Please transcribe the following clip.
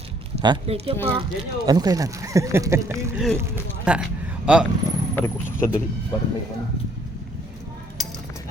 Ha? Thank you po. Ano kailan? Aray ko, sandali. Parang may ano.